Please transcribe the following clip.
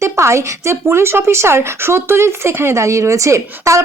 পায় যে police officer Satyajit সেখানে দাঁড়িয়ে রয়েছে। তার।